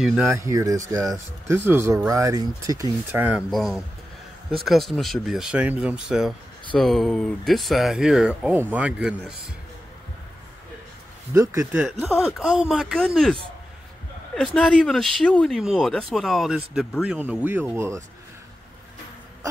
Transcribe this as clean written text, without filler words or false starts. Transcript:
You not hear this, guys. This is a riding, ticking time bomb. This customer should be ashamed of themselves. So this side here, oh my goodness. Look at that. Look, oh my goodness. It's not even a shoe anymore. That's what all this debris on the wheel was.